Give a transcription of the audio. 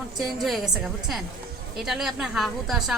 Change হয়ে গেছে গা, বুঝছেন? এটা লই আপনার হা হুতাশা।